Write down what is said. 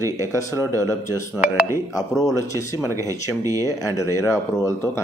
3 ఎకర్స్లో develop చేస్తున్నారండి. Approval వచ్చేసి మనకి HMDA and RERA అప్రూవల్తో.